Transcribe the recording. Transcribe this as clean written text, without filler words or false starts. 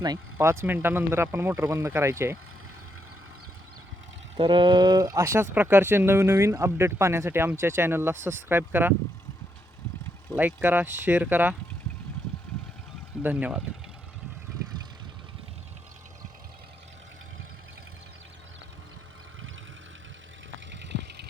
नाही. 5 मिनिटानंतर आपण मोटर बंद करायची आहे. तर अशाच प्रकारचे नवीन नवीन अपडेट पाहण्यासाठी आमच्या चॅनलला सबस्क्राईब करा, लाईक करा, शेअर करा. धन्यवाद.